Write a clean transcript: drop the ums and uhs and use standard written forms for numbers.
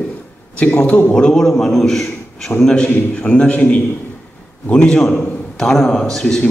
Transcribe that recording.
যে কত বড় বড় মানুষ, সন্ন্যাসী সন্ন্যাসিনী, গুণীজন, তারা শ্রী শ্রী।